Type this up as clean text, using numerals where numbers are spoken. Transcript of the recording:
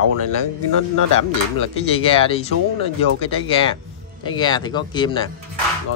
Này nó đảm nhiệm là cái dây ga đi xuống, nó vô cái trái ga. Trái ga thì có kim nè. Rồi.